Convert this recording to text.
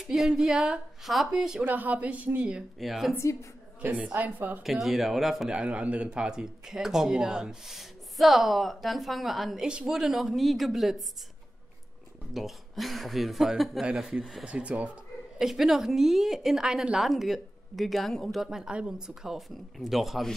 Spielen wir Hab ich oder hab ich nie? Ja. Prinzip ist Kenn ich. Einfach. ne? Kennt jeder, oder? Von der einen oder anderen Party. Kennt jeder. Come On. So, dann fangen wir an. Ich wurde noch nie geblitzt. Doch, auf jeden Fall. Leider viel, viel zu oft. Ich bin noch nie in einen Laden gegangen, um dort mein Album zu kaufen. Doch, habe ich.